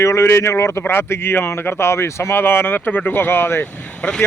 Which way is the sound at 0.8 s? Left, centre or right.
Left.